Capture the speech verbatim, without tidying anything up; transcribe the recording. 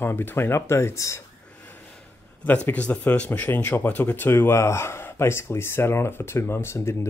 Time between updates. That's because the first machine shop I took it to uh, basically sat on it for two months and didn't do